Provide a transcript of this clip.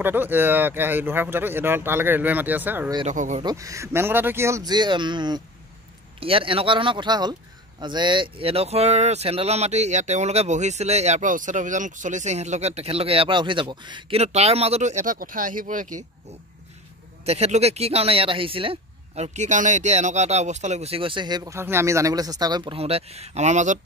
খুঁটাটো, হেৰি লোহাৰ খুঁটাটো এইডোখৰ তালৈকে ৰেলৱে মাটি আছে আৰু এইডোখৰ ঘৰটো। মেইন কথাটো কি হ'ল যি ইয়াত এনেকুৱা ধৰণৰ কথা হ'ল যে এডোখৰ চেণ্ডেলৰ মাটি ইয়াত তেওঁলোকে বহিছিলে, ইয়াৰ পৰা উচ্ছেদ অভিযান চলিছে, তেখেতলোকে ইয়াৰ পৰা উঠি যাব। কিন্তু তাৰ মাজতো এটা কথা আহি পৰে কি তেখেতলোকে কি কাৰণে ইয়াত আহিছিলে আৰু কি কাৰণে এতিয়া এনেকুৱা এটা অৱস্থালৈ গুচি গৈছে, সেই কথাখিনি আমি জানিবলৈ চেষ্টা কৰিম। প্ৰথমতে আমাৰ মাজত।